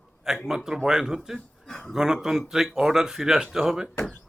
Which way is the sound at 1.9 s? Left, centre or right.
Centre.